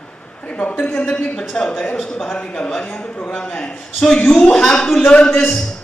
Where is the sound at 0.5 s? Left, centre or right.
Left.